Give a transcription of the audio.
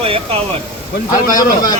51. 55.